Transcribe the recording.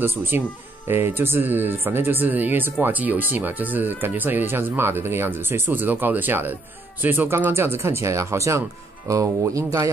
的属性，就是反正就是因为是挂机游戏嘛，就是感觉上有点像是骂的那个样子，所以数值都高得吓人。所以说刚刚这样子看起来啊，好像我应该要。